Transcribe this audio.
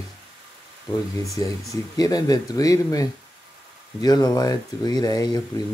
Porque si quieren destruirme, Dios los va a destruir a ellos primero.